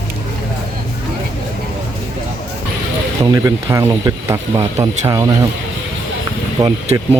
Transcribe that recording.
ตรงนี้เป็นทางลงไปตักบาตรตอนเช้านะครับ ตอน7 โม